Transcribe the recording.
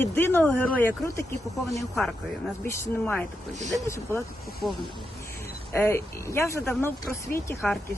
Єдиного героя Крут, який похований у Харкові. У нас більше немає такої людини, щоб була тут похована. Я вже давно в просвіті.